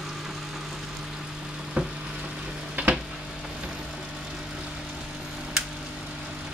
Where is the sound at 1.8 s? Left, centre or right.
Right.